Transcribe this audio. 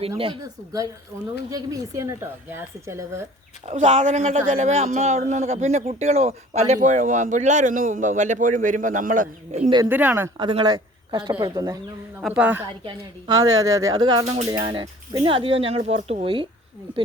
പിന്നെ ഇത് സുഖം ഒന്നും വിചാരിക്കുമ്പോൾ ഈസിയാണ് കേട്ടോ. ഗ്യാസ് ചെലവ്, സാധനങ്ങളുടെ ചിലവ് നമ്മൾ അവിടെ നിന്ന്. പിന്നെ കുട്ടികൾ വല്ലപ്പോഴും, പിള്ളേരൊന്ന് വല്ലപ്പോഴും വരുമ്പോൾ നമ്മൾ എന്തിനാണ് അതുങ്ങളെ കഷ്ടപ്പെടുത്തുന്നത്? ഒന്നും നമുക്ക് അപ്പം സംസാരിക്കാനും. അതെ അതെ അതെ അത് കാരണം കൊണ്ട് ഞാൻ പിന്നെ അധികം ഞങ്ങൾ പുറത്ത് പോയി.